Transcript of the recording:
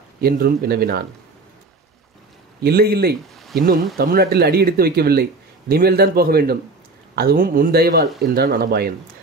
என்றும் வினவினான். இல்லை இல்லை, இன்னும் தமிழ்நாட்டில் அடியெடுத்து வைக்கவில்லை, இனிமேல் தான் போக வேண்டும். அதுவும் உன் தயவால் என்றான் அனபாயன்.